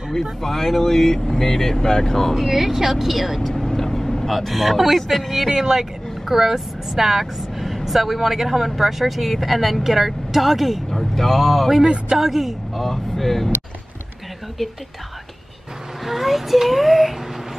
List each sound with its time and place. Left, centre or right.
0.1 s speech: centre
2.3 s speech: centre
3.6 s vehicle: centre
4.4 s speech: centre
5.5 s speech: centre
10.9 s speech: centre
12.2 s speech: centre
12.8 s speech: centre
16.1 s speech: centre